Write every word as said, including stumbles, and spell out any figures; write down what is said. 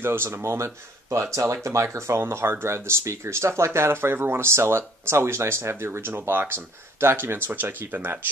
Those in a moment, but uh, like the microphone, the hard drive, the speaker, stuff like that. If I ever want to sell it, it's always nice to have the original box and documents, which I keep in that.